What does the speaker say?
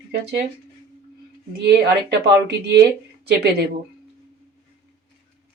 ঠিক আছে, দিয়ে আরেকটা পাউরুটি দিয়ে চেপে দেব।